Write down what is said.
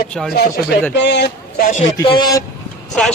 40 रुपये बीट झाले. मेथीचे.